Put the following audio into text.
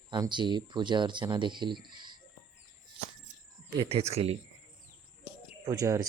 आमची पूजा अर्चना देखील येथेच केली. पूजा अर्चना.